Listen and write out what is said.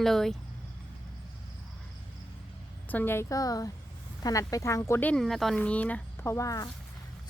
เลย ส่วนใหญ่ก็ ถนัดไปทางโกลเด้นนะตอนนี้นะ เพราะว่า